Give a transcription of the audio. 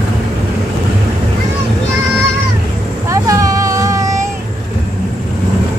拜拜。